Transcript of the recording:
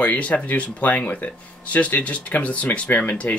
You just have to do some playing with it. It just comes with some experimentation.